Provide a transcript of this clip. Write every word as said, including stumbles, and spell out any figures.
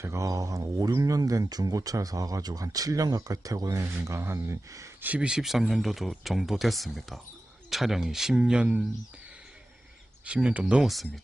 제가 한 오, 육 년 된 중고차를 사가지고 한 칠 년 가까이 타고 다니니까 한 십이, 십삼 년 정도, 정도 됐습니다. 차량이 십 년, 십 년 좀 넘었습니다.